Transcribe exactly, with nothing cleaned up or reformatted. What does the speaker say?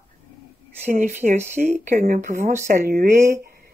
Signifie aussi que nous pouvons saluer.